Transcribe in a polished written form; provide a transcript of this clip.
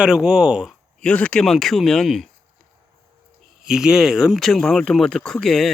자르고 6개만 키우면 이게 엄청 방울토마토 크게.